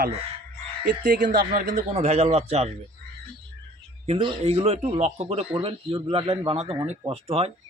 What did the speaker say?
এর থেকে কিন্তু আপনার কিন্তু কোনো ভেজাল বাচ্চা আসবে। কিন্তু এইগুলো একটু লক্ষ্য করে করবেন। Pure blood line বানাতে অনেক কষ্ট হয়।